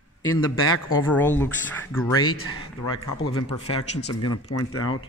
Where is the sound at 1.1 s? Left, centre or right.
Centre.